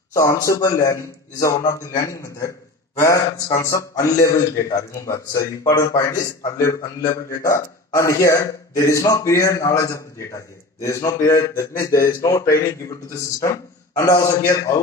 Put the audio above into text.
So unsupervised learning is one of the learning method where its concept unlabeled data. Remember, so important point is unlabeled data, and here there is no prior knowledge of the data here. There is no prior, that means there is no training given to the system, and also here how